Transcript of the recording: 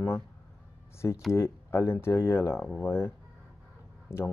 Ce qui est à l'intérieur là, vous voyez. Donc.